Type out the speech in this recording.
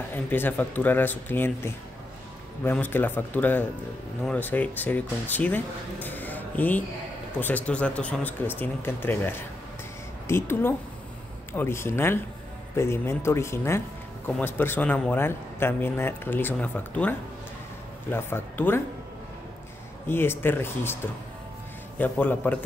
Empieza a facturar a su cliente. Vemos que la factura, el número de serie coincide y pues estos datos son los que les tienen que entregar. Título original, pedimento original. Como es persona moral, también realiza una factura, la factura y este registro. Ya por la parte